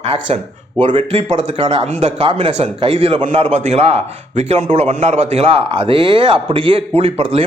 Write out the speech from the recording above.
Action, ஒரு வெற்றி படத்துக்கான அந்த காம்பினேஷன். கைதியில் பண்ணார் பார்த்தீங்களா, விக்ரம் 2ல பண்ணார் பார்த்தீங்களா, அதே அப்படியே கூலி படத்துலையும்.